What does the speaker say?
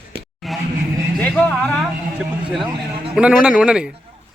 ఉండని ఉండని ఉండని.